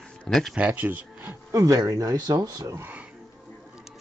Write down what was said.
The next patch is very nice also.